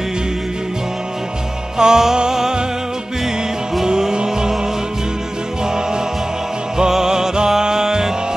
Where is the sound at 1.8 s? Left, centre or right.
Right.